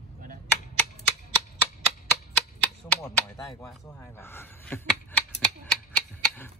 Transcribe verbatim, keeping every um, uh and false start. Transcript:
Số một mỏi tay quá, số hai vào.